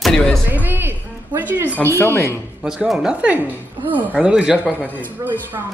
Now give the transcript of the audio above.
Anyways. Oh, baby, what did you just eat? I'm filming. Let's go. Nothing. Ooh. I literally just brushed my teeth. It's really strong.